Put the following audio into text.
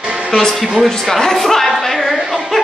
Those people who just got high-fived by her. Oh my.